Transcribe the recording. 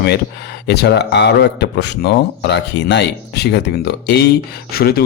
এছাড়া আরও একটা প্রশ্ন রাখি নাই। শিক্ষার্থীবৃন্দ, এই শরীয়তের।